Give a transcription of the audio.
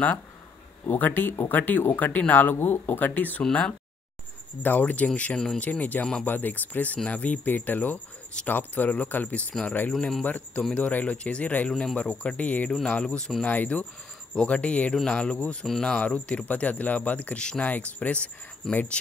111 410. దౌడ్ junction నుంచి Nizamabad express నవీపేటలో stop త్వరలో కల్పిస్తున్నారు. రైలు నెంబర్ 9వ రైలు వచ్చేసి రైలు number 17405 17406 Tirupati Adilabad Krishna express.